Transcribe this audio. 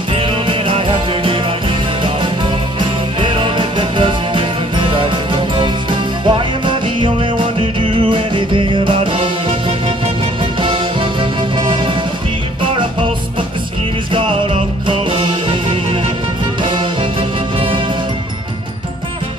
Little bit I have to give, I give it all. A little bit that doesn't is the bit I need the most. Why am I the only one to do anything about it? Feeling for a pulse, but the skin is gone all cold.